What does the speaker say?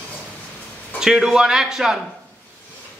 3, 2, 1, action.